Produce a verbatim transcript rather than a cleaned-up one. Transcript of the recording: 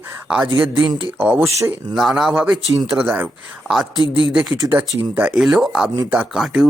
আজকের দিনটি অবশ্যই নানাভাবে চিন্তাদায়ক। আর্থিক দিক দিয়ে কিছুটা চিন্তা এলেও আপনি তা কাটিয়ে।